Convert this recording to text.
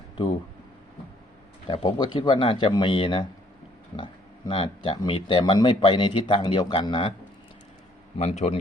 ดู แต่ผมก็คิดว่าน่าจะมีนะ น่าจะมีแต่มันไม่ไปในทิศทางเดียวกันนะ มันชน